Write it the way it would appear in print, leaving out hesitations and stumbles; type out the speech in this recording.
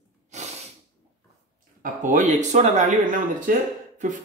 அப்போது எக்ஸோட வேல்யூ என்ன வந்துருச்சு?